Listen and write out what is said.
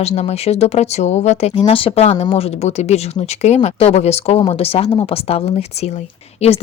Щось допрацьовувати, і наші плани можуть бути більш гнучкими, то обов'язково ми досягнемо поставлених цілей. І з